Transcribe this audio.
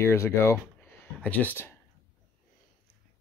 Years ago. I just